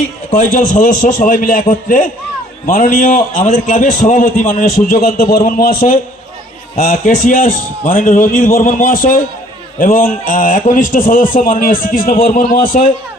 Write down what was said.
কয়েকজন সদস্য সবাই মিলে একত্রে মাননীয় আমাদের ক্লাবের সভাপতি মাননীয় সূর্যকান্ত বর্মন মহাশয়, কেশিয়ার মাননীয় রঞ্জিত বর্মন মহাশয় এবং একনিষ্ঠ সদস্য মাননীয় শ্রীকৃষ্ণ বর্মন মহাশয়।